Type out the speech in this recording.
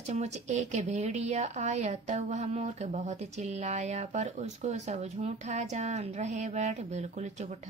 सचमुच एक भेड़िया आया, तब वह मूर्ख बहुत चिल्लाया, पर उसको सब झूठा जान रहे बैठ बिल्कुल चुप।